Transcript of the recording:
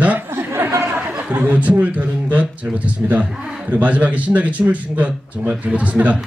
그리고 총을 겨눈 것 잘못했습니다. 그리고 마지막에 신나게 춤을 춘 것 정말 잘못했습니다.